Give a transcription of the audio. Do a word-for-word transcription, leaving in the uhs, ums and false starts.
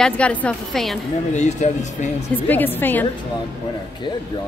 Dad's got himself a fan. Remember they used to have these fans. His biggest fan. When I was a kid growing